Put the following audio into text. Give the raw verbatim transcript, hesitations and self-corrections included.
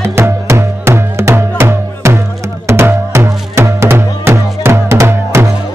(no speech)